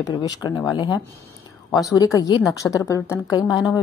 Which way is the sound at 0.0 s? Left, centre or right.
Centre.